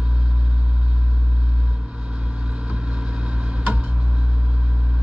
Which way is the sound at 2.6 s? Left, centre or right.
Right.